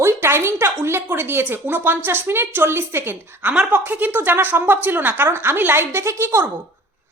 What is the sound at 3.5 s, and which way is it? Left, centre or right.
A woman's voice, right.